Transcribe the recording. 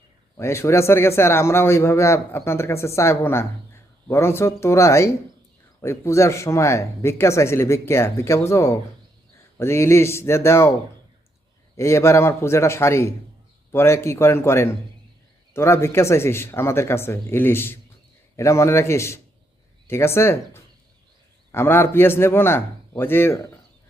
ওই স্বৈরাচার গেছে, আর আমরা ওইভাবে আপনাদের কাছে চাইবো না। বরঞ্চ তোরাই ওই পূজার সময় ভিক্ষা চাইছিলি, ভিক্ষা, ভিক্ষা বুঝো? ওই যে ইলিশ যে দাও, এই এবার আমার পূজাটা সারি, পরে কি করেন করেন। তোরা ভিক্ষা চাইছিস আমাদের কাছে ইলিশ, এটা মনে রাখিস, ঠিক আছে? আমরা আর পেঁয়াজ নেব না। ওই যে।